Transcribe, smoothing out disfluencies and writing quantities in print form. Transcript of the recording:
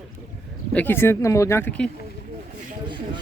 Які ціни на молодняк такі?